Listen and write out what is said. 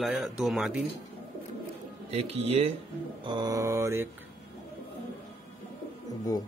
लाया दो मादिन, एक ये और एक वो।